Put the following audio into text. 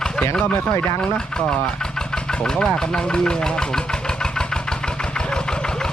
เสียงก็ไม่ค่อยดังเนาะก็ ผมก็ว่ากำลังดีนะครับผม